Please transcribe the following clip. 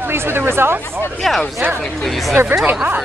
Pleased with the results? Yeah, I was definitely pleased. They're very hot.